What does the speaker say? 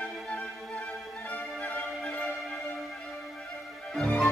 (no speech)